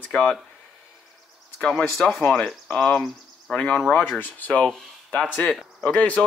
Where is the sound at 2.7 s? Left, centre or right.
Left.